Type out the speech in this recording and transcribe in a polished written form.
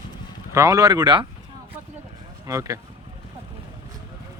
రాములవారి గుడా? ఓకే.